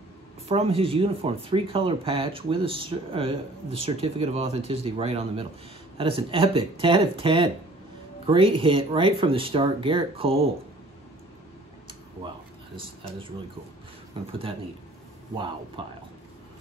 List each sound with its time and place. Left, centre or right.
0.5 s speech: right
14.2 s speech: centre
15.3 s speech: centre